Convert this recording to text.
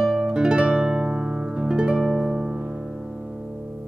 (no speech)